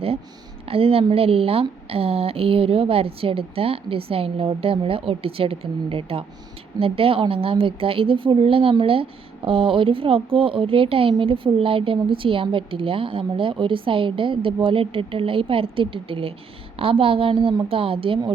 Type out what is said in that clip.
അത് നമ്മളെല്ലാം ഈ ഒരു വരച്ചെടുത്ത ഡിസൈനിലോട്ട് നമ്മൾ ഒട്ടിച്ചെടുക്കുന്നുണ്ട് കേട്ടോ. എന്നിട്ട് ഉണങ്ങാൻ വെക്കുക. ഇത് ഫുള്ള് നമ്മൾ ഒരു ഫ്രോക്ക് ഒരേ ടൈമിൽ ഫുള്ളായിട്ട് നമുക്ക് ചെയ്യാൻ പറ്റില്ല. നമ്മൾ ഒരു സൈഡ് ഇതുപോലെ ഇട്ടിട്ടുള്ള ഈ പരത്തിയിട്ടിട്ടില്ലേ, ആ ഭാഗമാണ് നമുക്ക് ആദ്യം.